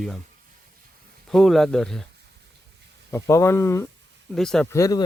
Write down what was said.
આમ ફૂલ આદર છે, પવન દિશા ફેરવે.